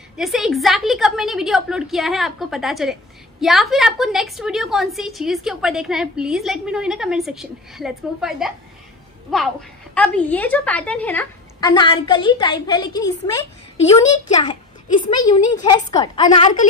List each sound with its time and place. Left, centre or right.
0.2 s a woman's voice: centre
16.3 s a woman's voice: left